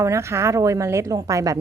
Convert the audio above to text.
นะคะ โรยเมล็ดลงไปแบบ